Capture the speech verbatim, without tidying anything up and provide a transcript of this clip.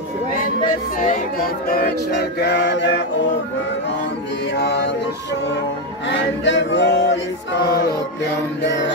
When the saints of earth shall gather over on the other shore, and the roll is called up yonder.